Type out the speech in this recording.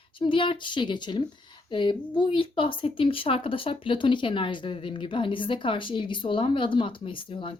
Şimdi diğer kişiye geçelim. Bu ilk bahsettiğim kişi arkadaşlar platonik enerjide dediğim gibi hani size karşı ilgisi olan ve adım atmayı istiyor olan.